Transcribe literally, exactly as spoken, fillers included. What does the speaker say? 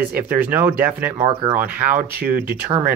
If there's no definite marker on how to determine